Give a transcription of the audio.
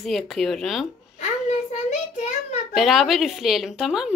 Yakıyorum. Anne sen ne ama Beraber üfleyelim, tamam mı?